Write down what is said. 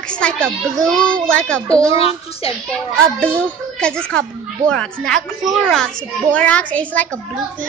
Like a blue, Borax. You said borax. A blue, because it's called borax, not Clorox. Borax. It's like a blue thing.